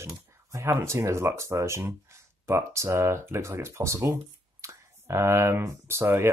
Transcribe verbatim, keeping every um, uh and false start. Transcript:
I haven't seen the deluxe version, but uh, looks like it's possible. Um, so yeah.